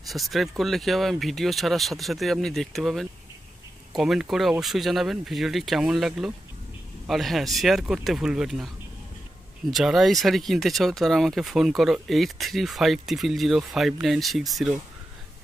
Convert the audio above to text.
Subscribe করলে কী হবে, আমি ভিডিও ছাড়ার সাথে সাথেই আপনি দেখতে পাবেন। কমেন্ট করে অবশ্যই জানাবেন ভিডিওটি কেমন লাগলো। আর হ্যাঁ, শেয়ার করতে ভুলবেন না। যারা এই শাড়ি কিনতে চাও তারা আমাকে ফোন করো 8350005960।